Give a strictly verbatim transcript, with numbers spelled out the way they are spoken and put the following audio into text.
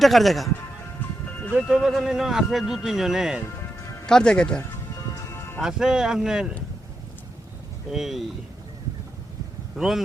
এটা কার জায়গা? এটা তো বাগানে না আছে দু তিনজনের। কার জায়গা এটা? আছে আপনার এই রোম।